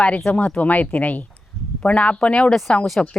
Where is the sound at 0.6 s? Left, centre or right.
Left; by 2.7 s centre.